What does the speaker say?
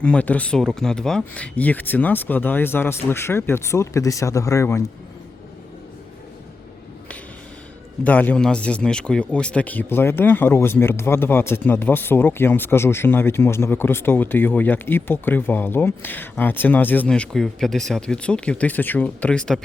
1,40 м на 2. Їх ціна складає зараз лише 550 гривень. Далі у нас зі знижкою ось такі пледи. Розмір 2,20 на 2,40. Я вам скажу, що навіть можна використовувати його як і покривало. А ціна зі знижкою 50% 1300.